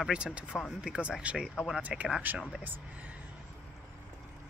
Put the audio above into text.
I've written to Foam because actually I want to take an action on this.